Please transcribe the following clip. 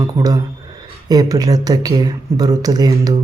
ಕೂಡ ಏಪ್ರಿಲ್ 10ಕ್ಕೆ ಬರುತ್ತದೆ ಎಂದು.